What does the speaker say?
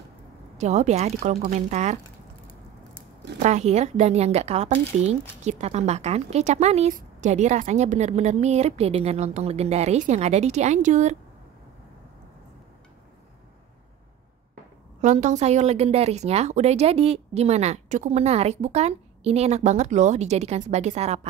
Jawab ya di kolom komentar. Terakhir dan yang gak kalah penting, kita tambahkan kecap manis. Jadi rasanya benar-benar mirip deh dengan lontong legendaris yang ada di Cianjur. Lontong sayur legendarisnya udah jadi. Gimana? Cukup menarik bukan? Ini enak banget loh dijadikan sebagai sarapan.